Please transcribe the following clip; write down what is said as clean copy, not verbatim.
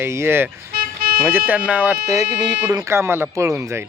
ये. म्हणजे त्यांना वाटतंय की मी इकडून कामाला पळून जाईल.